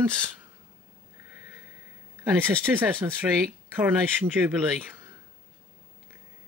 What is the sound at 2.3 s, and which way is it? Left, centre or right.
Speech, centre.